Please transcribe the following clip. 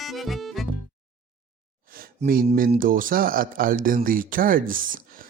Maine Mendoza at Alden Richards.